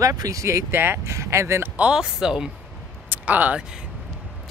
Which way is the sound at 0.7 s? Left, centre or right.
Right.